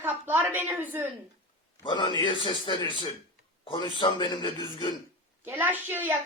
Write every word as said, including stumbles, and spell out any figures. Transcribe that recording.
Kaplar beni hüzün. Bana niye seslenirsin? Konuşsan benimle düzgün. Gel aşağıya.